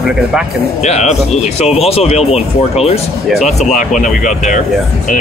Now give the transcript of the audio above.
Look at the back and yeah, absolutely. So also available in 4 colors. Yeah. So that's the black one that we got there. Yeah. And then